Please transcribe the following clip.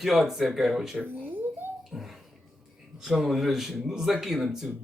Тяться, короче. Шановні глядачі, ну закинемо цю.